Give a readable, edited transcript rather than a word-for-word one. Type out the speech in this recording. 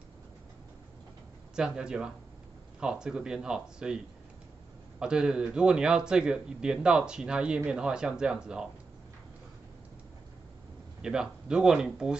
这样了解吗？好，这个边哈，所以啊，对对对，如果你要这个连到其他页面的话，像这样子哈，有没有？如果你不